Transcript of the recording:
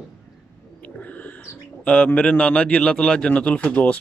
میرے نانا جی، اللہ تعالیٰ جنت الفردوس۔